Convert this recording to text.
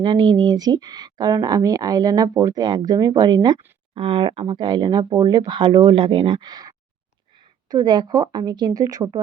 নিয়ে নিয়েছি, কারণ আমি আইলাইনার পরতে একদমই পারি না, আর আমাকে আইলাইনার পরলে ভালোও লাগে না। তো দেখো, আমি কিন্তু ছোটো।